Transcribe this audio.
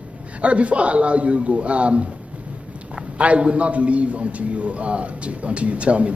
All right, before I allow you to go, I will not leave until you tell me.